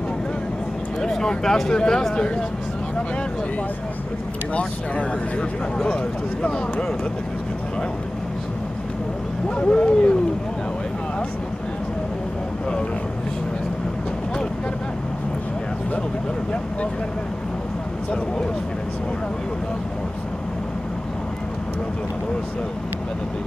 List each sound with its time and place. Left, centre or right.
1.0 s speech: centre
9.6 s speech: left